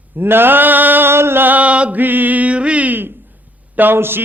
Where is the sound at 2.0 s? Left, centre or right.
Right.